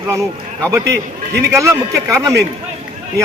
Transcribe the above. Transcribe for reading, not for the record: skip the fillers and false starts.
కాబట్టి దీనికల్లా ముఖ్య కారణం ఏంది? నీ